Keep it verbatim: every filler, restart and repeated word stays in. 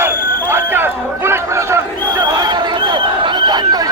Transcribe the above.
আজকে পুলিশ প্রশাসন যে ভূমিকা রেখেছে, তাদের দায়িত্ব।